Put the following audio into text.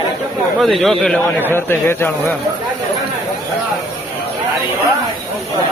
બધી જોખી લેવાની શરતે વેચાણું છે.